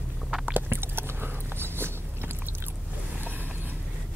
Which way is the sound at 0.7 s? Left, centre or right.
Right.